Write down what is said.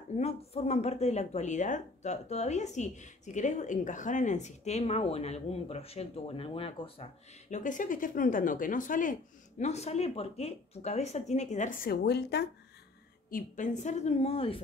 No forman parte de la actualidad. Todavía si querés encajar en el sistema o en algún proyecto o en alguna cosa, lo que sea que estés preguntando que no sale, no sale porque tu cabeza tiene que darse vuelta y pensar de un modo diferente.